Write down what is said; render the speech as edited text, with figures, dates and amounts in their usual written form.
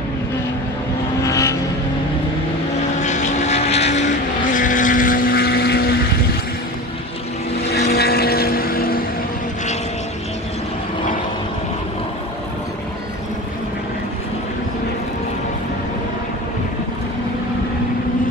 (no speech)